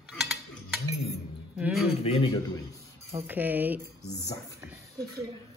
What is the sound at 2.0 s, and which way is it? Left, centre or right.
Speech, left.